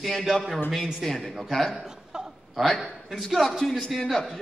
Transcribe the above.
Stand up and remain standing, okay? All right? And it's a good opportunity to stand up.